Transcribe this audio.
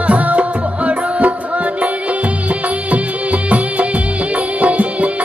বড় ধনেরি।